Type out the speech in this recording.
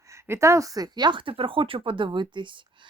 Вітаю всіх! Я тепер хочу подивитись.